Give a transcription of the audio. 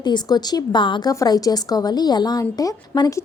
తీసుకొచ్చి బాగా ఫ్రై చేసుకోవాలి. ఎలా అంటే మనకి